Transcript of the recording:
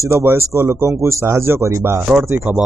ବୟସ୍କ ଲୋକଙ୍କୁ ସାହାଯ୍ୟ କରିବା। ପରବର୍ତ୍ତୀ ଖବର।